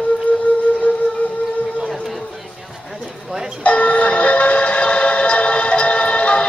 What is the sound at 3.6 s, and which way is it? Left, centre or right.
Music, left.